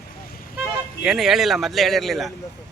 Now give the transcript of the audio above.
ಏನು ಹೇಳಿಲ್ಲ, ಮೊದಲೇ ಹೇಳಿರಲಿಲ್ಲ.